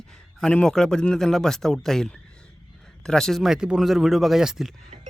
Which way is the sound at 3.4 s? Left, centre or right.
Centre.